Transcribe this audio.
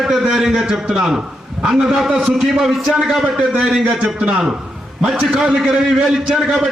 ధైర్యంగా చెప్తున్నాను. అన్నదాత సుఖీభవ ఇచ్చాను కాబట్టి ధైర్యంగా చెప్తున్నాను. మత్స్యకారులకు 20,000 ఇచ్చాను కాబట్టి.